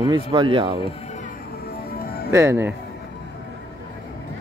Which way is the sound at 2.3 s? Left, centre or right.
Centre.